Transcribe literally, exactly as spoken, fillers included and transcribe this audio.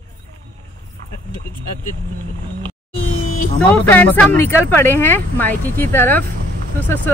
तो फ्रेंड्स हम निकल पड़े हैं मायके की तरफ। तो ससुर।